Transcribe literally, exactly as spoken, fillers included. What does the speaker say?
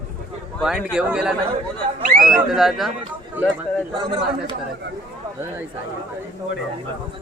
Point घेऊन गेला ना, हो, इथं जायचं, प्लस करायचं आणि मायनस करायचं.